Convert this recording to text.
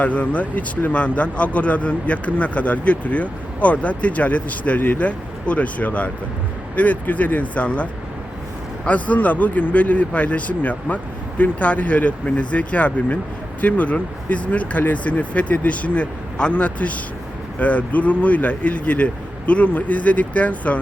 İç limandan Agora'nın yakınına kadar götürüyor. Orada ticaret işleriyle uğraşıyorlardı. Evet güzel insanlar. Aslında bugün böyle bir paylaşım yapmak, dün tarih öğretmeni Zeki abimin Timur'un İzmir Kalesi'ni fethedişini anlatış durumuyla ilgili durumu izledikten sonra.